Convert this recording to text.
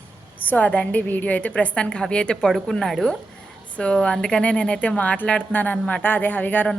So అదండి video అయితే. ప్రస్తుతానికి హవి అయితే పడుకున్నాడు. సో అందుకనే నేనైతే మాట్లాడుతున్నాను అనమాట. అదే హవి గారు.